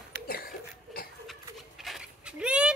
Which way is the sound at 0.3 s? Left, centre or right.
Left.